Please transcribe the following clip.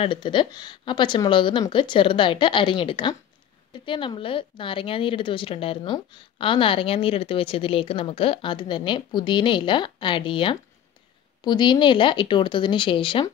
എടുത്തത്. ആ പച്ചമുളക് നമുക്ക് ചെറുതായിട്ട് അരിഞ്ഞെടുക്കാം. നേരത്തെ നമ്മൾ നാരങ്ങാനീരെടുത്ത് വെച്ചിട്ടുണ്ടായിരുന്നു. ആ നാരങ്ങാനീരെടുത്ത് വെച്ചതിലേക്ക് നമുക്ക് ആദ്യം തന്നെ പുതിനയില ആഡ് ചെയ്യാം. പുതിനയില ഇട്ട് കൊടുത്തതിന് ശേഷം